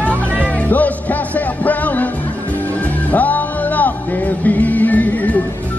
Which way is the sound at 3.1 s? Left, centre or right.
Left.